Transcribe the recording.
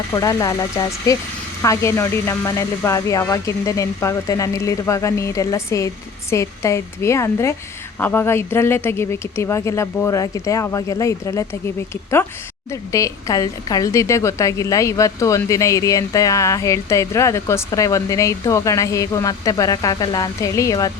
ಕೊಡಲ್ಲ ಅಲ್ಲ ಜಾಸ್ತಿ. ಹಾಗೆ ನೋಡಿ, ನಮ್ಮ ಮನೇಲಿ ಬಾವಿ ಆವಾಗಿಂದ ನೆನಪಾಗುತ್ತೆ. ನಾನು ಇಲ್ಲಿರುವಾಗ ನೀರೆಲ್ಲ ಸೇದ್ತಾ ಇದ್ವಿ. ಅಂದರೆ ಆವಾಗ ಇದರಲ್ಲೇ ತೆಗಿಬೇಕಿತ್ತು. ಇವಾಗೆಲ್ಲ ಬೋರ್ ಆಗಿದೆ, ಆವಾಗೆಲ್ಲ ಇದರಲ್ಲೇ ತೆಗಿಬೇಕಿತ್ತು. ಒಂದು ಡೇ ಕಳೆದಿದ್ದೇ ಗೊತ್ತಾಗಿಲ್ಲ. ಇವತ್ತು ಒಂದಿನ ಇರಿ ಅಂತ ಹೇಳ್ತಾಯಿದ್ರು. ಅದಕ್ಕೋಸ್ಕರ ಒಂದಿನ ಇದ್ದು ಹೋಗೋಣ, ಹೇಗೂ ಮತ್ತೆ ಬರೋಕ್ಕಾಗಲ್ಲ ಅಂತ ಹೇಳಿ ಇವತ್ತು.